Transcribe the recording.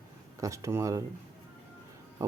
Customer.